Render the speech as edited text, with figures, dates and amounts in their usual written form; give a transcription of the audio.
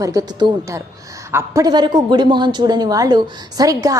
పరిగెత్తుతూ ఉంటారు. అప్పటి వరకు గుడి మొహం చూడని వాళ్ళు సరిగ్గా